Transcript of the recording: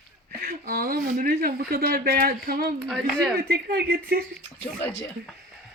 Ağlama Nureyşan, bu kadar beğen. Tamam, Acı. üzülme, tekrar getir. Çok acı.